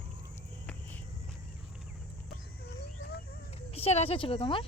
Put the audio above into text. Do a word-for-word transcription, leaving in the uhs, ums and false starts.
কিসের আশা ছিল তোমার?